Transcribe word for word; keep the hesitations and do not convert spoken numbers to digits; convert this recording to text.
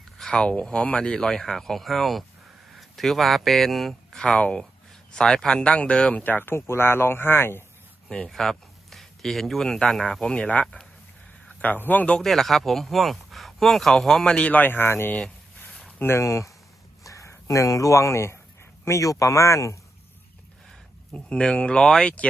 ข้าวหอมมะลิลอยหาของเฮา ถือว่าเป็นข้าวสายพันธุ์ดั้งเดิมจากทุ่งกุลาร้องไห้ นี่ครับ ที่เห็นอยุ่นด้านหน้าผมนี่ละ ก็ห่วงดกได้ละครับ ผมห่วงห่วงข้าวหอมมะลิลอยหานี่ หนึ่ง หนึ่งรวงนี่ มีอยู่ประมาณ หนึ่งร้อยเจ็ด